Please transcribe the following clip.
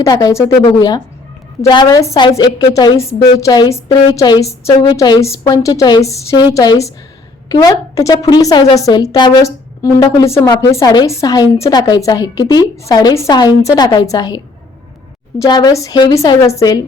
टाकायचं ते बघूया. ज्यावेळेस साईज 41, 42, 43, 44, 45, 46 किंवा त्याच्या पुढील साईज असेल त्यावेळेस मुंडाखोलीचं माप हे 6.5 इंच टाकायचं आहे. किती? 6.5 इंच टाकायचं आहे. ज्यावेळेस हेवी साईज असेल.